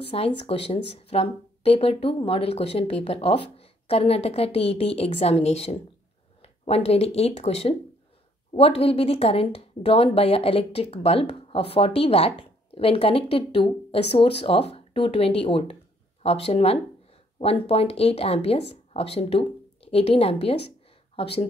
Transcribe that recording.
Science questions from paper 2 model question paper of Karnataka TET examination. 128th question. What will be the current drawn by an electric bulb of 40 watt when connected to a source of 220 volt? Option 1, 1.8 amperes. Option 2, 18 amperes. Option